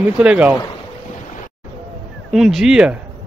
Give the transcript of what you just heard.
Muito legal. Um dia,